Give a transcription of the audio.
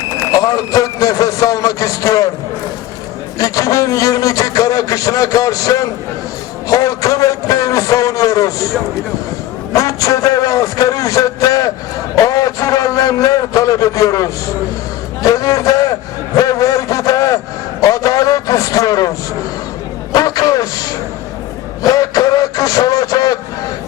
Artık nefes almak istiyor. 2022 kara kışına karşın halkın ekmeğini savunuyoruz. Bütçede ve asgari ücrette acil önlemler talep ediyoruz. Gelirde ve vergide adalet istiyoruz. Bu kış ya kara kış olacak.